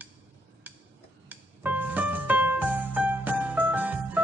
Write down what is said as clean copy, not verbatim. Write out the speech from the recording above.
(no speech)